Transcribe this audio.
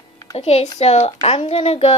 Okay, so I'm gonna go.